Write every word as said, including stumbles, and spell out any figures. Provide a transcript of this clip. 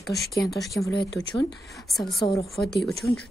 Toshkent, Toshkent viloyati uchun, sal sovuqroq vodiy uchun.